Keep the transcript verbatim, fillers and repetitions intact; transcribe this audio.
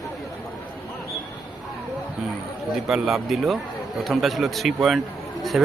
হুম, সুদীপাল লাফ দিল। প্রথমটা ছিল three point seven.